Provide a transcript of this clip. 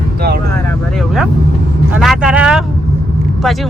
બરાબર, એવું એમ. અને આ તારા પછી.